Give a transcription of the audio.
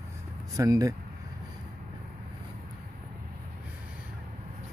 Sunday.